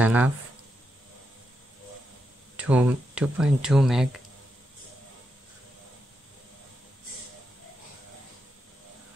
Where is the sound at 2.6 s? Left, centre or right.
Centre.